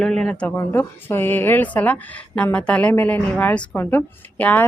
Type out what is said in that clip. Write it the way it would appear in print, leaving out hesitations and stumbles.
ಬೆಳ್ಳುಳ್ಳಿನ ತಗೊಂಡು ಸೊ 7 ಸಲ ನಮ್ಮ ತಲೆ ಮೇಲೆ ನಿವಾಳಿಸ್ಕೊಂಡು ಯಾರು.